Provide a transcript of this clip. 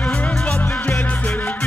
Heard what the judge said.